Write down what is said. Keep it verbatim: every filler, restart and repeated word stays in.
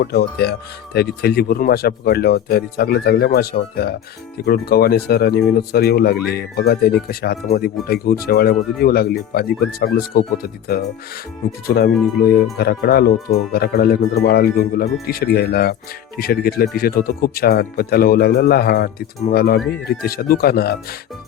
मोठ्या होत्या. त्यांनी थैली भरून माशा पकडल्या होत्या आणि चांगल्या चांगल्या माशा होत्या. तिकडून कवाने सर आणि विनोद सर येऊ लागले. बघा, त्यांनी कशा हातामध्ये बुटा घेऊन शेवाळ्यामधून येऊ लागले. पाणी पण चांगलंच खूप होतं तिथं. मग तिथून आम्ही निघलो, घराकडे आलो होतो. घराकडे आल्यानंतर बाळाला घेऊन गेलो आम्ही टी शर्ट घ्यायला. टी शर्ट घेतलं. टी शर्ट होतं खूप छान, पण त्याला होऊ लागलं लहान. तिथून मग आलो आम्ही रितेशच्या दुकानात.